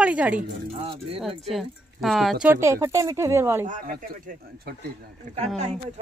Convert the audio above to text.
वाली झाड़ी। अच्छा हाँ, छोटे खट्टे मीठे बेर वाली। छोटी। हाँ।